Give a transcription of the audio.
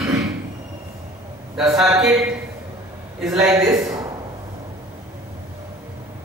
The circuit is like this.